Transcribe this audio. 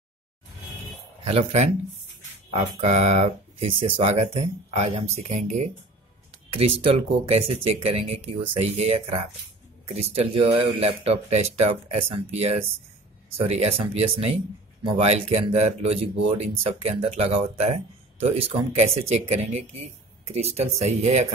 Hello friend, आपका फिर से स्वागत है। आज हम सीखेंगे क्रिस्टल को कैसे चेक करेंगे कि वो सही है या ख़राब है। क्रिस्टल जो है वो laptop, desktop, SMPS, sorry SMPS नहीं, मोबाइल के अंदर, लॉजिक बोर्ड, इन सब के अंदर लगा होता है। तो इसको हम कैसे चेक करेंगे कि क्रिस्टल सही है या।